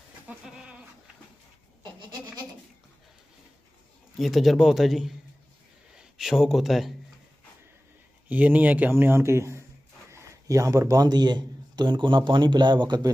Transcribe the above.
ये तजर्बा होता है जी, शौक़ होता है। ये नहीं है कि हमने आन के यहाँ पर बांध दिए तो इनको ना पानी पिलाया वक्त पे।